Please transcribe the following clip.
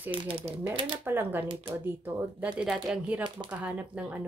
Syria din. Meron na palang ganito dito. Dati-dati ang hirap makahanap ng ano.